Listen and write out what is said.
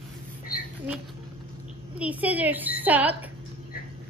These scissors suck.